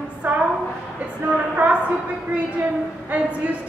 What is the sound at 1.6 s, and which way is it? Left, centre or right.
Speech, right.